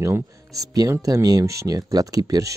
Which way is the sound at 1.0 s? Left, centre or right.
Right.